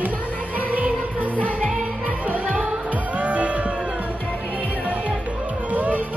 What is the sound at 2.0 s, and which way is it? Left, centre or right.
Music, right.